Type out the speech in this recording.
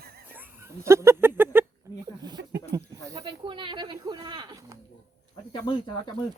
อันนี้จับมือนิดนึงอะนี่ ถ้าเป็นคู่หน้าถ้าเป็นคู่หน้า เอาจะจับมือจับมือ